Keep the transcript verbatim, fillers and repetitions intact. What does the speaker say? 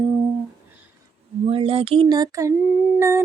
ಒಳಗಿನ ಕಣ್ಣ.